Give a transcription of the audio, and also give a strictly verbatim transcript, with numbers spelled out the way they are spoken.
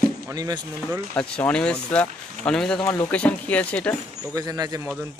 অনিমেষ মণ্ডল। আচ্ছা, অনিমেষ দা, অনিমেষ দা, তোমার লোকেশন কি আছে এটা? লোকেশন আছে মদন।